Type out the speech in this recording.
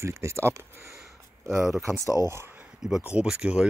Fliegt nichts ab. Du kannst da auch über grobes Geröll.